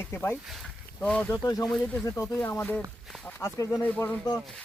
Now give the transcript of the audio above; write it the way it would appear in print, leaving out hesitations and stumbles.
দেখতে পাই। তো যতই সময় যেতেছে ততই আমাদের আজকের জন্য এই পর্যন্ত।